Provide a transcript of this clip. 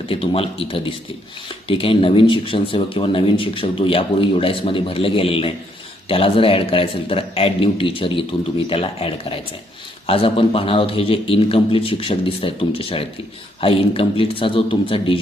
ते तुम्हाला इथं दिसतील. ठीक आहे. नवीन शिक्षण सेवक किंवा नवीन शिक्षक जो यापूर्वी युडायसमध्ये भरले गेलेले नाही, त्याला जर ॲड करायचं असेल तर add new teacher इथून तुम्ही त्याला ॲड करायचं आहे. आज आपण पाहणार आहोत, हे जे इनकम्प्लीट शिक्षक दिसत आहेत तुमच्या शाळेतील, हा इनकम्प्लीटचा जो तुमचा.